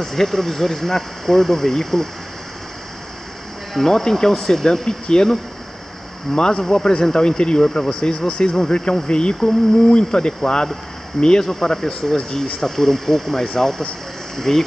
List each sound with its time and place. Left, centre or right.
0.0 s speech: centre
3.7 s speech: centre
6.3 s speech: centre